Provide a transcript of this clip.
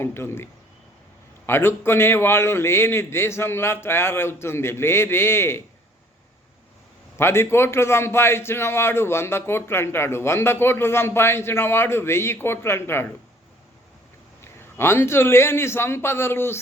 ఉంటుంది. అడుక్కునే వాళ్ళు లేని దేశంలా తయారవుతుంది. లేదే. 10 కోట్లు సంపాదించిన వాడు 100 కోట్లు అంటాడు, 100 కోట్లు సంపాదించిన వాడు 1000 కోట్లు అంటాడు. అంతులేని సంపదలు.